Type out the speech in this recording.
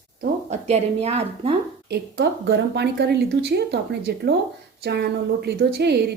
તો અત્યારે મેં આ રીતના 1 કપ ગરમ પાણી કરી લીધું છે. તો આપણે જેટલો ચણાનો લોટ લીધો છે એ.